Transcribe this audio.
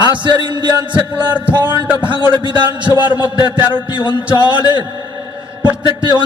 আজকের Indian secular front ভাঙড় বিধানসভার মধ্যে 13টি অঞ্চলে প্রত্যেকটি।